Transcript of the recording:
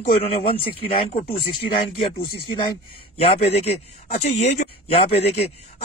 को इन्होंने 169 को 269 किया, 269 यहाँ पे देखे। अच्छा ये जो यहाँ पे देखे।